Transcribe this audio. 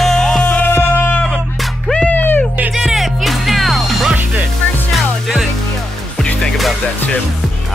Awesome! Woo! We did it! Future Now! Crushed it! First show. Did it. What do you think about that, Tip?